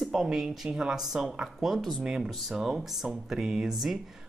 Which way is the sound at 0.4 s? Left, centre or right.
Centre.